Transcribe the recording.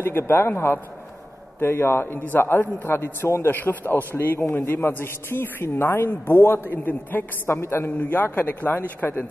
Heilige Bernhard, der ja in dieser alten Tradition der Schriftauslegung, indem man sich tief hineinbohrt in den Text, damit einem nun ja keine Kleinigkeit